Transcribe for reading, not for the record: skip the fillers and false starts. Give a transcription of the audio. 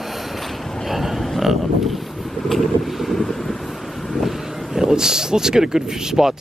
Yeah, let's get a good spot.